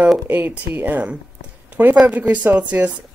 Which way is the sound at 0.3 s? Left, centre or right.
Right.